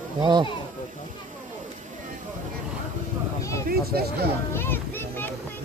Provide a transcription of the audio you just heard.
No.